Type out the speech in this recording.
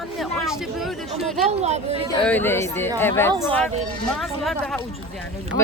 Anne o işte böyle şöyle. Vallahi böyle. Öyleydi. Evet. Mağazalar daha ucuz yani.